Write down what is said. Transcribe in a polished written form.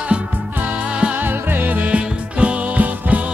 Al Redentor.